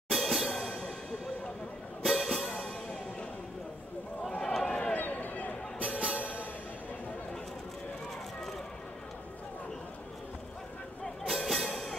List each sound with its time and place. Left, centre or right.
0.1 s music: centre
2.0 s music: centre
4.3 s a sound: centre
4.9 s a sound: left
5.9 s music: right
11.2 s music: centre
11.6 s music: centre